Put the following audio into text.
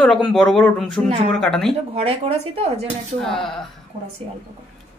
ওরকম বড় বড় ডুমসু ডুমসু করে কাটা নেই? ঘরে করেছি তো, ওই জন্য একটু করেছি অল্প করে।